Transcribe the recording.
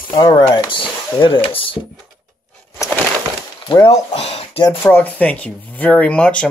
All right, it is. Well, Deadfrog, thank you very much.